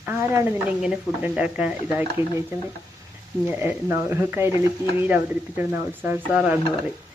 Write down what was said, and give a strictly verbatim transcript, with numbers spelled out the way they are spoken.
ആരാണ് നിന്നെ ഇങ്ങനെ ഫുഡ് ഉണ്ടാക്കാൻ ഇതാക്കിയെന്ന് ചോദിച്ചാൽ പറയും, കൈരളി ടി വിയിൽ അവതരിപ്പിച്ച നൗഷാദ് സാറാണെന്ന് പറയും.